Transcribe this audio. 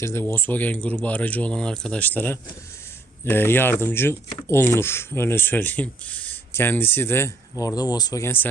Volkswagen grubu aracı olan arkadaşlara yardımcı olunur. Öyle söyleyeyim. Kendisi de orada Volkswagen.